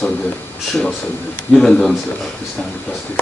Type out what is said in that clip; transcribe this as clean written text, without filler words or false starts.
Osoby, trzy osoby, nie będące artystami plastykami.